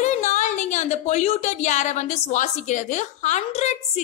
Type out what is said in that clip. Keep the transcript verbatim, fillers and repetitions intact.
நாள் நீங்க அந்த பொல்யூட்டட் ஏரை வந்து சுவாசிக்கிறது ஹண்ட்ரட்.